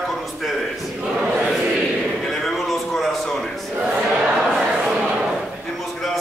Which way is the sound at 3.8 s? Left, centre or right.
Centre.